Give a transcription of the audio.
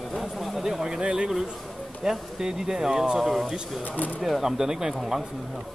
Er det original Lego-lys? Ja, det er de der. Ja, ellers så er det jo disket. Det er de der. Nå, men den er ikke med i konkurrencen her.